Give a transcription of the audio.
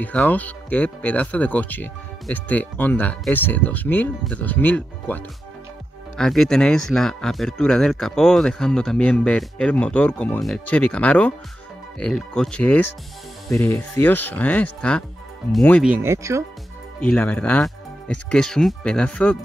Fijaos qué pedazo de coche, este Honda S2000 de 2004. Aquí tenéis la apertura del capó, dejando también ver el motor como en el Chevy Camaro. El coche es precioso, ¿eh? Está muy bien hecho y la verdad es que es un pedazo